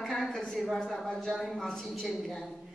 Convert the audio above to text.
Արձագանգը Սիրվարդ Ապաճանի մասին չէ միայն։